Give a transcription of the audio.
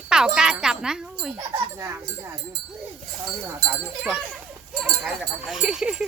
เปล่ากล้าจับนะโอ้ย ชิดงามชิดงามอยู่เอาที่หาตาที่ ใครกับใคร